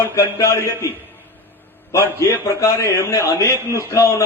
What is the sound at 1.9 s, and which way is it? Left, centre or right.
A man's voice, left.